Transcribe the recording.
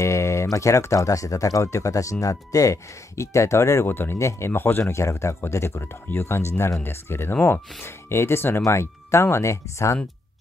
まあ、キャラクターを出して戦うっていう形になって、一体倒れるごとにね、まあ、補助のキャラクターがこう出てくるという感じになるんですけれども、ですので、まあ、一旦はね、3